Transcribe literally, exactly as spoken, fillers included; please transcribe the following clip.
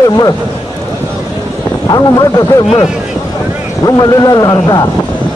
Mas. Ang mo ke mas. Nguma lela larda.